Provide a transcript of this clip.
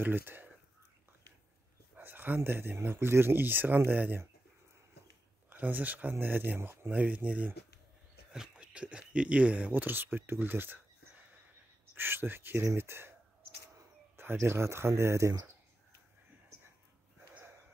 Көтеріледі. Қандай әдемі мына гүлдердің иісі, қандай әдемі. Қараңыздаршы, қандай әдемі. Мына бетіне дейін іліп қойыпты, отырғызып қойыпты гүлдерді. Күшті, керемет. Табиғаты қандай әдемі.